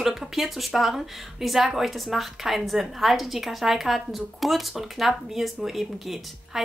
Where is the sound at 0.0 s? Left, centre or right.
Centre.